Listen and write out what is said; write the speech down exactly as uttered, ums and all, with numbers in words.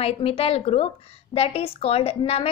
methyl group, that is called.